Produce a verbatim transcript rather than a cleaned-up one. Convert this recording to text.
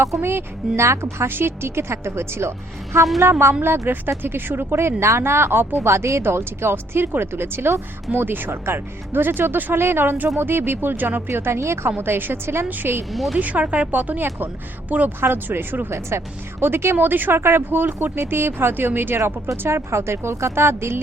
রকমে নাক ভাসিয়ে টিকে থাকতে হয়েছিল। হামলা, মামলা, গ্রেফতার থেকে শুরু করে নানা অপবাদে দলটিকে অস্থির করে তুলেছিল মোদী সরকার। দু হাজার চোদ্দ সালে নরেন্দ্র মোদী বিপুল জনপ্রিয়তা নিয়ে ক্ষমতায় এসেছিলেন। সেই মোদী সরকারের পতনই এখন পুরো ভারত জুড়ে শুরু হয়েছে। ওদিকে মোদী সরকারের ভুল কূটনীতি, ভারতীয় মিডিয়ার অপপ্রচার, ভারতের কলকাতা, দিল্লি।